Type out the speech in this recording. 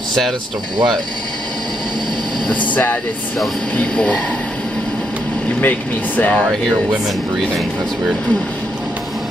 Saddest of what? The saddest of people. You make me sad. Oh, I hear women breathing. That's weird.